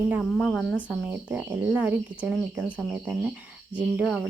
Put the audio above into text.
എന്റെ അമ്മ വന്ന സമയത്ത് എല്ലാവരും കിച്ചണിൽ നിൽക്കുന്ന സമയത്ത് തന്നെ ജിൻഡോ അവിടെ.